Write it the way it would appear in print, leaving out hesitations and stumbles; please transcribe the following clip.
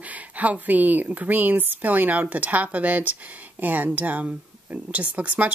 Healthy greens spilling out the top of it, and just looks much